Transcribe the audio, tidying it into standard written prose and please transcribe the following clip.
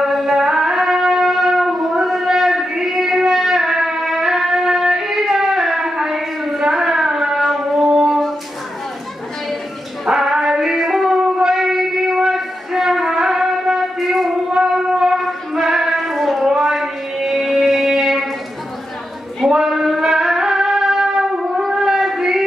الله الذي لا إله إلا هو، عالم الغيب والشهادة، هو الرحمن الرحيم. هو الله الذي